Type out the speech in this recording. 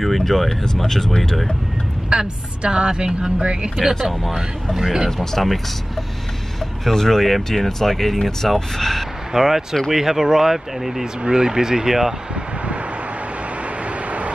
You enjoy as much as we do. I'm starving hungry. Yeah, so am I. Hungry as my stomach's feels really empty and it's like eating itself. All right, so we have arrived and it is really busy here.